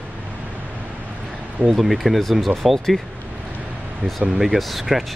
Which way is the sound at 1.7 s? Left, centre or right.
Centre.